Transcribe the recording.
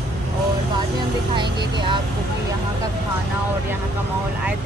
और बाद में हम दिखाएंगे कि आपको कि यहाँ का खाना और यहाँ का माहौल। आए।